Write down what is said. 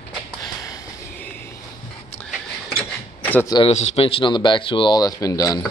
So that's the suspension on the back, so all that's been done.